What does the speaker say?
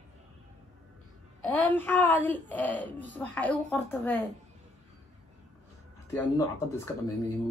Maxaa adil waxaa igu qortabe? Haddii aan nooca qadda iska dhameyn.